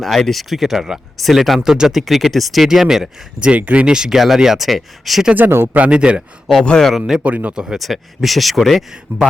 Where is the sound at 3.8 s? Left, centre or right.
Centre.